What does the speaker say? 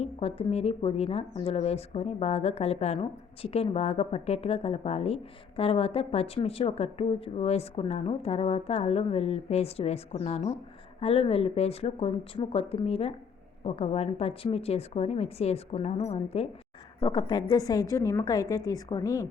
కొత్తిమీర, పుదీనా అందులో వేసుకొని బాగా కలిపాను. చికెన్ బాగా పట్టేట్టుగా కలపాలి. తర్వాత పచ్చిమిర్చి ఒక 2 వేసుకున్నాను. తర్వాత అల్లం వెల్లుల్లి పేస్ట్ వేసుకున్నాను. అల్లం వెల్లుల్లి పేస్ట్లో కొంచెం కొత్తిమీర, ఒక 1 పచ్చిమిర్చి వేసుకొని మిక్సీ వేసుకున్నాను, అంతే. ఒక పెద్ద సైజు నిమ్మకాయ అయితే తీసుకొని.